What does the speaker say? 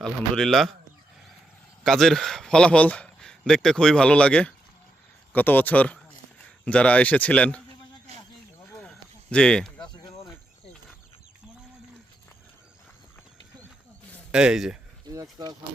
আলহামদুলিল্লাহ, কাজের ফলাফল দেখতে খুবই ভালো লাগে। গত বছর যারা এসেছিলেন, জি এই যে।